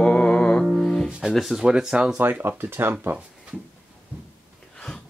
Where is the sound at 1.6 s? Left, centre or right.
Centre.